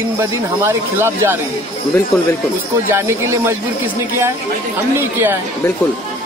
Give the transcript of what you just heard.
दिन ब दिन हमारे खिलाफ जा रही है। बिल्कुल बिल्कुल। उसको जाने के लिए मजबूर किसने किया है? हमने ही किया है। बिल्कुल।